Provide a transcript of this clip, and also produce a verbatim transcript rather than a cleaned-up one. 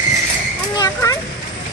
আমি এখন।